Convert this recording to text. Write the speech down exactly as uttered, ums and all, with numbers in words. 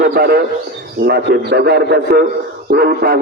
পারে নাকের ডগার কাছে ওই।